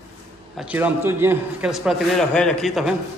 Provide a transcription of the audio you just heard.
Já tiramos tudinho, aquelas prateleiras velhas aqui, tá vendo?